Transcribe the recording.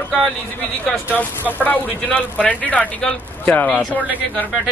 का लीजी का स्टफ, कपड़ा original branded article, क्या बात है। स्क्रीनशॉट लेके घर बैठे।